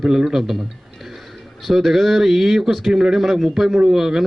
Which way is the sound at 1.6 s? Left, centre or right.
Centre.